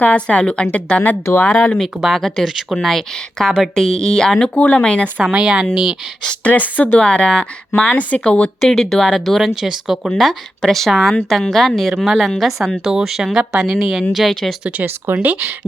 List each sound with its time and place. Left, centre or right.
0.0 s a woman's voice: left
1.4 s speech: left
2.0 s a woman's voice: centre
2.7 s a woman's voice: centre
4.5 s a woman's voice: left
5.3 s speech: centre
6.4 s speech: left
7.0 s a woman's voice: centre
8.6 s a woman's voice: centre
15.2 s speech: right